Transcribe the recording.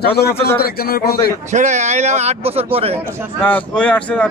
গত বছর 1 জানুয়ারি 15 তারিখ। সেটাই আইলাম 8 বছর পরে। না, ওই আসছে।